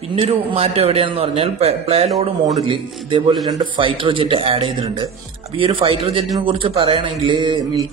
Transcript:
പിന്നൊരു മാറ്റം എവിടെയാണെന്ന് പറഞ്ഞാൽ പ്ലേ ലോഡ് മോഡിൽ ഇതേപോലെ രണ്ട് fighter jet add ചെയ്തിട്ടുണ്ട്. അപ്പോൾ ഈ ഒരു ഫൈറ്റർ ജെറ്റിനെ കുറിച്ച് പറയുകയാണെങ്കിൽ.